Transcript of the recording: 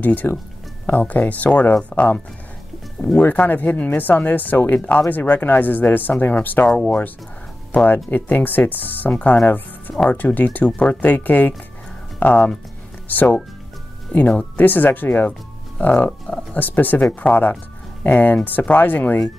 D2. Okay, sort of. We're kind of hit and miss on this, so it obviously recognizes that it's something from Star Wars, but it thinks it's some kind of R2-D2 birthday cake. So, you know, this is actually a specific product, and surprisingly,